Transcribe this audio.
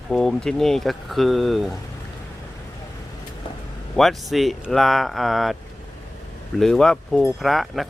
ภูมิที่นี่ก็คือ วัดศิลาอาด หรือว่าภูพระนะ